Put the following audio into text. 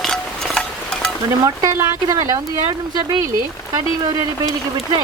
ನೋಡಿ, ಮೊಟ್ಟೆ ಎಲ್ಲ ಹಾಕಿದ ಮೇಲೆ ಒಂದು 2 ನಿಮಿಷ ಬೇಯಲಿ, ಕಡಿಮೆ ಉರಿಯಲ್ಲಿ ಬೇಯಲಿಕ್ಕೆ ಬಿಟ್ಟರೆ.